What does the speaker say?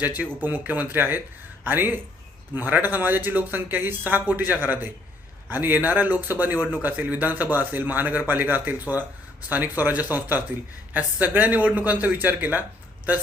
राज्याचे उपमुख्यमंत्री आहेत आणि मराठा समाजाची लोकसंख्या ही 6 कोटीच्या घरात आहे. आणि येणाऱ्या लोकसभा निवडणूक असेल, विधानसभा असेल, महानगरपालिका असेल, स्थानिक स्वराज्य संस्था असतील, ह्या सगळ्या निवडणुकांचा विचार केला तर.